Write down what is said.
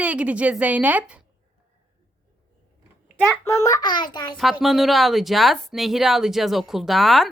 Nereye gideceğiz Zeynep? Fatma'mı alacağız. Fatma Nur'u alacağız. Nehir'i alacağız okuldan.